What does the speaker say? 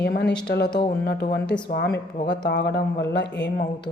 నియమనిష్టలతో ఉన్నటువంటి స్వామి పొగ తాగడం వల్ల ఏం అవుతుంది?